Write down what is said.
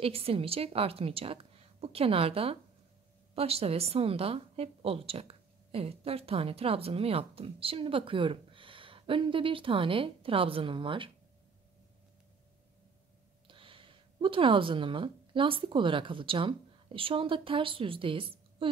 Eksilmeyecek, artmayacak. Bu kenarda başta ve sonda hep olacak. Evet, 4 tane trabzanımı yaptım. Şimdi bakıyorum. Önümde bir tane trabzanım var. Bu trabzanımı lastik olarak alacağım. Şu anda ters yüzdeyiz. O